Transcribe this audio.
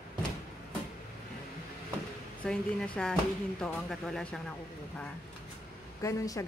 Ayan. So, hindi na siya hihinto hanggat wala siyang nakukuha. Ganun siya.